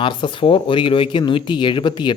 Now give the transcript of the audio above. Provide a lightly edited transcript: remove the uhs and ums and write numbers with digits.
RSS 4 ഒരു കിലോയ്ക്ക് 178.